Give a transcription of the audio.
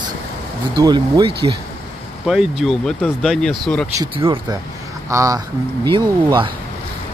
Вдоль мойки пойдем. Это здание 44-е. А Милла.